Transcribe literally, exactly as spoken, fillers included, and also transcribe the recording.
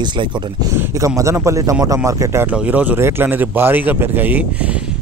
Please like కొట్టండి. ఇక Madanapalle tomato market యార్డ్లో ఈరోజు రేట్లు అనేది భారీగా పెరిగాయి.